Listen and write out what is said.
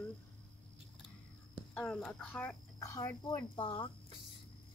A cardboard box.